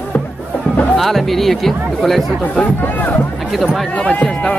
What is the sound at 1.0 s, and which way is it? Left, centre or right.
Speech, centre.